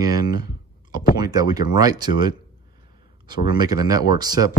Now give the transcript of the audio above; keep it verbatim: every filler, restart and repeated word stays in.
In a point that we can write to it. So we're gonna make it a network set.